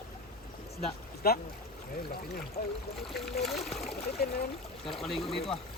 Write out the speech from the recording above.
Isda. Isda? Ayun, laki niya. Sarap maligo dito ah.